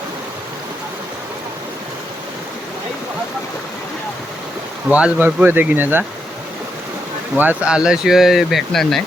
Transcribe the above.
वास भरपूर येते गिन्याचा, वास आल्याशिवाय भेटणार नाही.